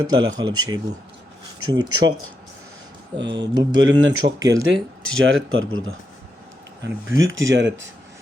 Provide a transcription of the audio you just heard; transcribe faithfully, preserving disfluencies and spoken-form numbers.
Alakalı bir şey bu. Çünkü çok e, bu bölümden çok geldi. Ticaret var burada. Yani büyük ticaret.